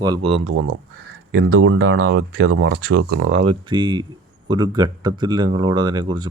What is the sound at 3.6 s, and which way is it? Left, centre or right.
Speech, centre.